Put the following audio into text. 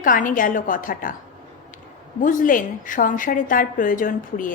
কানে গেল কথাটা। বুঝলেন সংসারে তার প্রয়োজন ফুরিয়ে।